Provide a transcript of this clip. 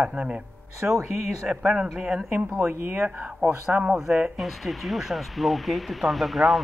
Пятнами. So he is apparently an employee of some of the institutions located on the ground.